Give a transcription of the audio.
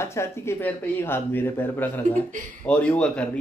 चाची के पैर पे, एक हाथ मेरे पैर पर रख रखा है और योगा कर रही।